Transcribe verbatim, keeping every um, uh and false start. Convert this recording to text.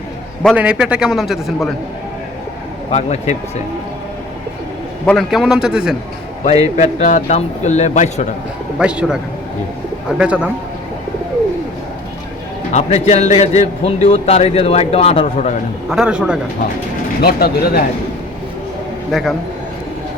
বলেন, এই পেয়ারটা কেমন দাম চাইতেছেন বলেন? পাগলা খেপছে। বলেন, কেমন দাম চাইতেছেন? ভাই, এই প্যাডটার দাম করলে বাইশশো টাকা। বাইশশো টাকা। জি। আর বেচা দাম? আপনি চ্যানেল দেখে যে ফোন দিব তারই দিয়ে দেবো একদম আঠারোশো টাকা নেন। আঠারোশো টাকা। হ্যাঁ, নটটা ধরে দেখায়। দেখান।